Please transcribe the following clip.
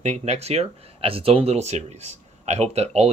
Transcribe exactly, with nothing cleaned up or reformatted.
Think next year as its own little series. I hope that all